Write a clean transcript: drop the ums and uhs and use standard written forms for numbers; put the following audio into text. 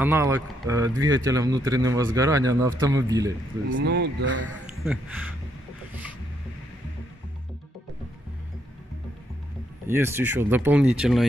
Аналог двигателя внутреннего сгорания на автомобиле. То есть, ну да. Есть еще дополнительная.